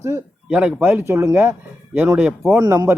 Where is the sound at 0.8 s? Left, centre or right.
Right.